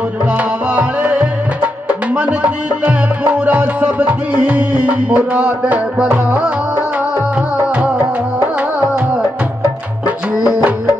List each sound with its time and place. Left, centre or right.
0.4 s music: centre
7.5 s music: centre
10.0 s music: centre